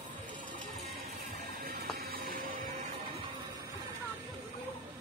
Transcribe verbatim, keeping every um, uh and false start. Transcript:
(no speech)